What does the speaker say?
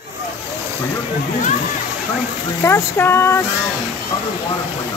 For your convenience, sunscreen, Cash, cash. And other water play.